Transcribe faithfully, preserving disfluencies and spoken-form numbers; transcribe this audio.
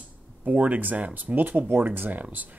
Board exams, multiple board exams.